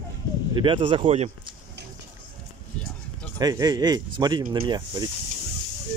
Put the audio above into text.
Ребята, заходим. Эй, эй, эй, смотрите на меня, смотрите.